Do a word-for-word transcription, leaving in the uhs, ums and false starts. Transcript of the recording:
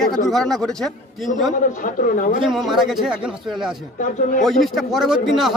একটা দুর্ঘটনা ঘটেছে, তিনজন, দুজন মারা গেছে, একজন হসপিটালে আছে। ওই জিনিসটা পরবর্তী না।